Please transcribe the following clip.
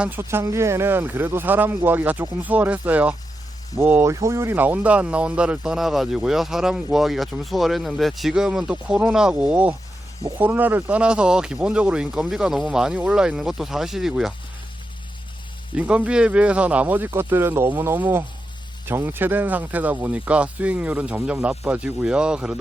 초창기에는 그래도 사람 구하기가 조금 수월했어요. 뭐 효율이 나온다 안 나온다를 떠나 가지고요, 사람 구하기가 좀 수월했는데 지금은 또 코로나고, 뭐 코로나를 떠나서 기본적으로 인건비가 너무 많이 올라 있는 것도 사실이고요. 인건비에 비해서 나머지 것들은 너무너무 정체된 상태다 보니까 수익률은 점점 나빠지고요. 그러다